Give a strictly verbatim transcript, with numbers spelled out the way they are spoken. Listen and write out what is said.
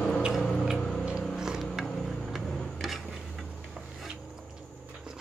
(no speech)